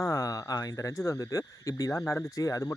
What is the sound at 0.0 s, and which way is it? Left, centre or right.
Speech, left.